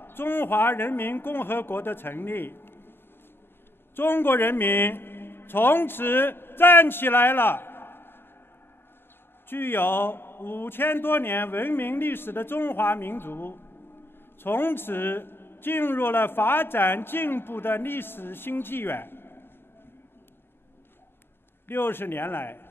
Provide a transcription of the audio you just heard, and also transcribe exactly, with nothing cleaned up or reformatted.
中华人民共和国的成立，中国人民从此站起来了。具有五千多年文明历史的中华民族，从此进入了发展进步的历史新纪元。六十年来。